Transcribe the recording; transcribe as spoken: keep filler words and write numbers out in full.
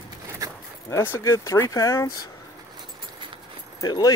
That's a good three pounds at least.